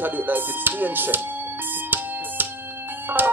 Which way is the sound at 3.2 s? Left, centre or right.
Right.